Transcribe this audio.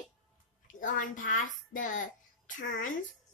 gone past the turns.